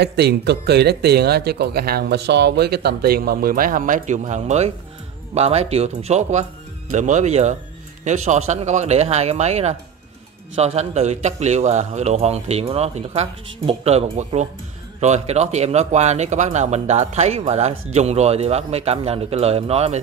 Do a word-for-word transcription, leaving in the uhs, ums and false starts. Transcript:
Đắt tiền, cực kỳ đắt tiền á, chứ còn cái hàng mà so với cái tầm tiền mà mười mấy hai mấy triệu mà hàng mới ba mấy triệu thùng số các bác, đời mới bây giờ nếu so sánh các bác để hai cái máy ra so sánh từ chất liệu và độ hoàn thiện của nó thì nó khác một trời một vực luôn. Rồi cái đó thì em nói qua, nếu các bác nào mình đã thấy và đã dùng rồi thì bác mới cảm nhận được cái lời em nói.